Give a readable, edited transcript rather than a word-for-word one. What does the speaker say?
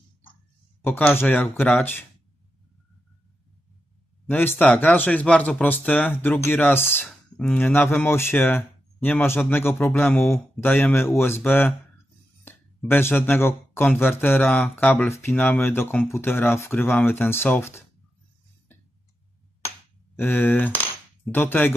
Pokażę, jak grać. No jest tak, raz, że jest bardzo proste, drugi raz na Wemosie nie ma żadnego problemu, dajemy USB bez żadnego konwertera, kabel wpinamy do komputera, wgrywamy ten soft. Do tego